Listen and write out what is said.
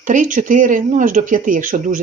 3-4, ну аж до 5, якщо дуже.